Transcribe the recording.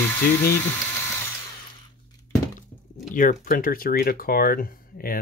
You do need your printer to read a card, and